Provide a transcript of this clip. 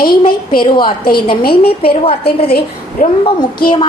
மெய்மை பெருவார்த்தை. இந்த மெய்மை பெருவார்த்தைன்றது ரொம்ப முக்கியமான.